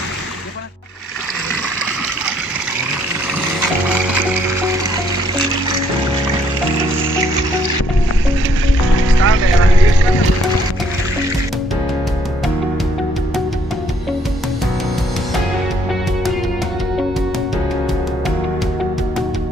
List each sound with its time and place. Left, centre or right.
8.9 s music: right